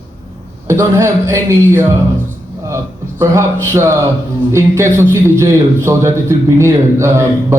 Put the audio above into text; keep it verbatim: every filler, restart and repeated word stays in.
I don't have any, uh, uh, perhaps uh, in Quezon City Jail so that it will be near, uh, but.